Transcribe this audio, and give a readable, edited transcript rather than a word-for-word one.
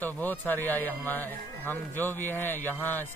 तो बहुत सारी आई, हम जो भी हैं यहाँ।